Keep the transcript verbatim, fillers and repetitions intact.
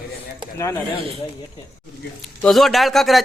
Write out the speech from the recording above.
ના ના, રહેવા દે ભાઈ, હેઠે. તો જો દાળ ખાખરા.